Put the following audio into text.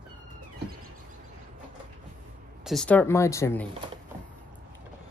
To start my chimney.